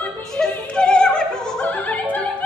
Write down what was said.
'Tis hysterical.